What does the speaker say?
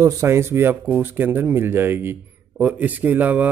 Science भी आपको उसके अंदर मिल जाएगी। और इसके अलावा।